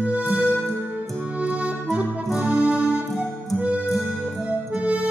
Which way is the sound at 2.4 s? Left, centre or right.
Right.